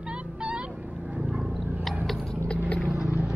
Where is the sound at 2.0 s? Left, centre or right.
Centre.